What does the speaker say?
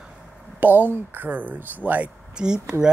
Bonkers, like deep